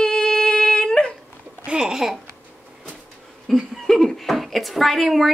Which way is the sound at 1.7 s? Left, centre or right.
Centre.